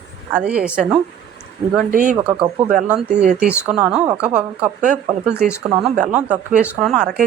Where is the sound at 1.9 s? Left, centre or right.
Right.